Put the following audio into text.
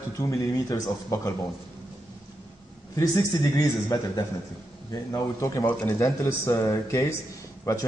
To 2 millimeters of buccal bone. 360 degrees is better, definitely. Okay, now we're talking about an edentulous case, but you